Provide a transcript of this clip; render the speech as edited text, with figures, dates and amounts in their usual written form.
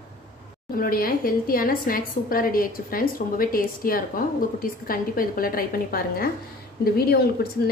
நம்மளுடைய ஹெல்த்தியான ஸ்நாக்ஸ் சூப்பராக ரெடி ஆயிடுச்சு ஃப்ரெண்ட்ஸ். ரொம்பவே டேஸ்டியாக இருக்கும். உங்கள் குட்டீஸ்க்கு கண்டிப்பாக இது போல் ட்ரை பண்ணி பாருங்கள். இந்த வீடியோ உங்களுக்கு பிடிச்சிருந்தா